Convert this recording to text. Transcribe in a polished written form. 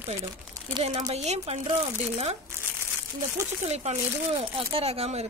போயிடும். இதை நம்ம ஏன் பண்ணுறோம் அப்படின்னா இந்த பூச்சி துளைப்பான் எதுவும் அக்கறாகாமல்.